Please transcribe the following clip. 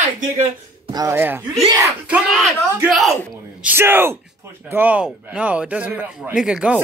Nigga. Oh, yeah. Yeah, come on, go! Shoot! Go. No, it doesn't. Nigga, go.